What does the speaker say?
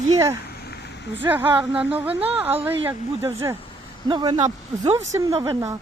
Є вже гарна новина, але як буде вже новина, зовсім новина.